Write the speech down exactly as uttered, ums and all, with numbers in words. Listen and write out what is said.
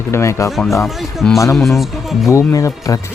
పలకడమే కాకుండా మనమును భూమి మీద ప్రతి.